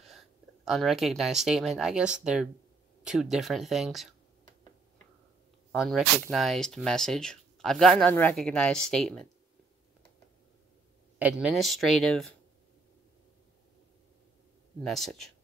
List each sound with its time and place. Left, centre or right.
0.7 s speech: centre
5.7 s speech: centre
11.1 s speech: centre
14.8 s speech: centre